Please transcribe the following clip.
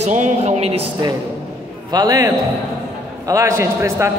Desonra o ministério. Valendo? Olha lá, gente, prestar.